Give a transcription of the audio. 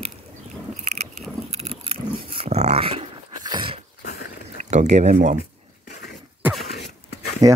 Ah. Go give him one. Yeah.